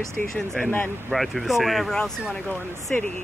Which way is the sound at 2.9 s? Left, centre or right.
Left.